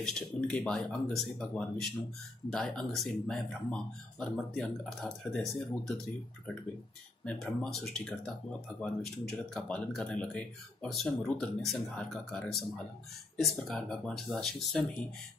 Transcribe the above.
उनके बाएं अंग से भगवान विष्णु, दाएं अंग से मैं ब्रह्मा और मध्य अंग अर्थात हृदय से रुद्रदेव प्रकट हुए। मैं ब्रह्मा सृष्टि करता हुआ, भगवान विष्णु जगत का पालन करने लगे और स्वयं रुद्र ने संहार का कार्य संभाला। इस प्रकार भगवान सदाशिव स्वयं ही।